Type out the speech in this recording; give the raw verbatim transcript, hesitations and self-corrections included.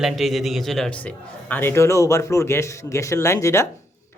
লাইনটা এই যেদিকে চলে আসছে। আর এটা হলো ওভারফ্লোর গ্যাস, গ্যাসের লাইন যেটা।